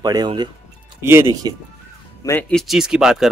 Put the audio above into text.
पड़े होंगे। ये देखिए, मैं इस चीज़ की बात कर